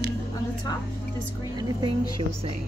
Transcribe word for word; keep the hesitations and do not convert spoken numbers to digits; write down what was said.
On the top, this green. Anything she'll say.